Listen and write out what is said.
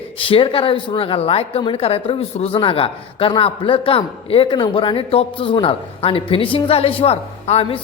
Share करा विसरू नका, लाईक कमेंट करायला तर विसरूच नका, कारण आपलं काम एक नंबर आणि टॉपचंच होणार आणि फिनिशिंग झाल्याशिवाय आम्ही.